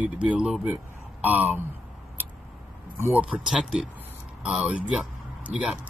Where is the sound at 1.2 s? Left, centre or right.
Right.